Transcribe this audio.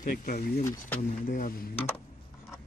Tekrar bir yıldız tornavida yardımıyla.